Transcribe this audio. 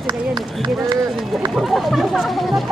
が嫌に逃げ出してくるんで。